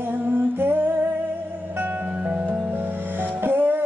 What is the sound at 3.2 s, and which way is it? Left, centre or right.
Music, right.